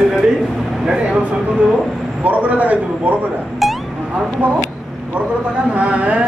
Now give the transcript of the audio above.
Ready ready, এবার ছবি তুলতে দেবো। বড় করে তাকাই দেবো, বড় করে, আর একটু বড় বড় করে তাকান। হ্যাঁ।